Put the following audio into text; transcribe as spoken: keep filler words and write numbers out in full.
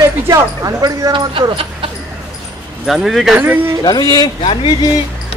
पीछे आओ, अनपढ़ की तरह मत करो। जानवी जी कैसे? जानवी जी, जानवी जी।